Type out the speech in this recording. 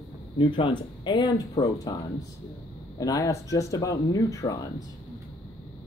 Neutrons and protons. And I asked just about neutrons.